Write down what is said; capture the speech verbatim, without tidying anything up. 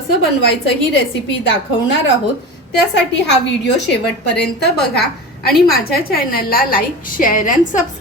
कसं बनवायचं ही रेसिपी दाखवणार आहोत. त्यासाठी हा व्हिडिओ शेवटपर्यंत बघा आणि माझ्या चॅनलला like, share and subscribe.